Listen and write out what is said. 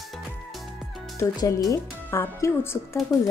तो चलिए आपकी उत्सुकता को।